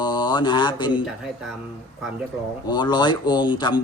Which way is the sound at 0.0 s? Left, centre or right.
Centre.